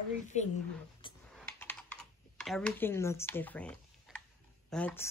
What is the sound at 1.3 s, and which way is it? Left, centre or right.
Computer keyboard, centre.